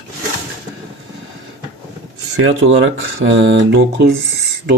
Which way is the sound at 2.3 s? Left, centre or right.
Right.